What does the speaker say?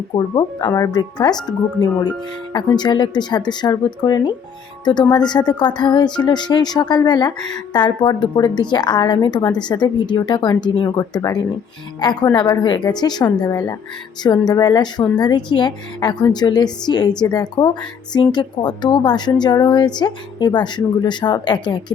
করব আমার ব্রেকফাস্ট ঘুগনি মুড়ি। এখন চলো একটু ছাতুর শরবত করে নিই। তো তোমাদের সাথে কথা হয়েছিল সেই সকালবেলা, তারপর দুপুরের দিকে আর আমি তোমাদের সাথে ভিডিওটা কন্টিনিউ করতে পারিনি। এখন আবার হয়ে গেছে সন্ধ্যাবেলা। সন্ধ্যাবেলা সন্ধ্যা দেখিয়ে এখন চলে এসেছি। এই যে দেখো সিঙ্কে কত বাসন জড়ো হয়েছে, এই বাসনগুলো সব একে একে।